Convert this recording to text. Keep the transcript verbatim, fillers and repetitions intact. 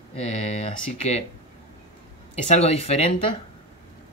Eh, así que es algo diferente.